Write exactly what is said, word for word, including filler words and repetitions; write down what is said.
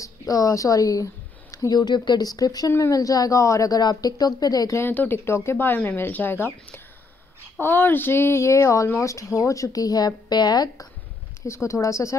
Sorry YouTube के description में मिल जाएगा और अगर आप टिकटॉक पे देख रहे हैं तो टिकटॉक के बायो में मिल जाएगा। और जी ये ऑलमोस्ट हो चुकी है पैक। इसको थोड़ा सा।